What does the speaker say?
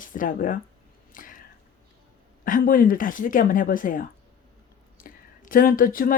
하시더라고요. 행복님들 다시 듣기 한번 해보세요. 저는 또 주말.